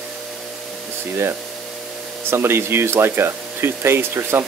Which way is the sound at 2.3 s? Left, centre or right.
Right.